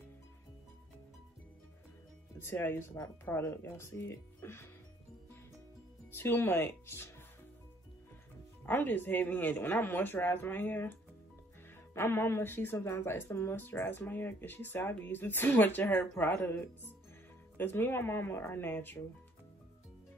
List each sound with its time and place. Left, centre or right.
2.3 s speech: left
6.1 s speech: left
8.6 s speech: left